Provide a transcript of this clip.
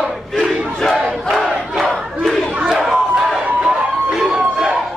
DJ!